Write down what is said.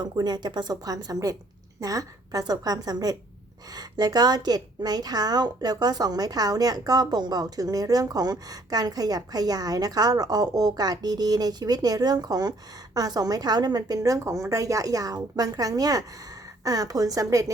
ของคุณเนี่ยจะประสบความสำเร็จนะประสบความสำเร็จ แล้วก็7ไม้เท้าแล้วก็2ไม้เท้าเนี่ยก็บ่งบอกถึงในเรื่องของการขยับขยายนะคะเอาโอกาสดีๆ ในชีวิตในเรื่องของสองไม้เท้าเนี่ยมันเป็นเรื่องของระยะยาว บางครั้งเนี่ย ผลสำเร็จใน